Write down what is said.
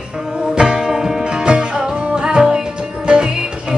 Fool me, fool me, oh how you do me.